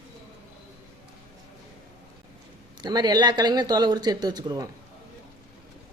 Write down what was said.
இந்த மாதிரி எல்லா கிழங்குமே தோலை உரித்து எடுத்து வச்சுக்கிடுவோம்.